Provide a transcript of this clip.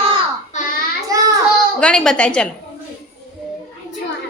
5, 6. ગણી બતાય, ચલો. 6.